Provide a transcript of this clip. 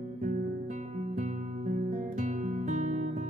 (no speech)